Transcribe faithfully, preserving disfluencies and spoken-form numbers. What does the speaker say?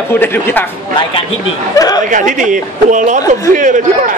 พูดได้ทุกอย่าง รายการที่ดี รายการที่ดีหัวร้อนสมชื่อเลยใช่ไหม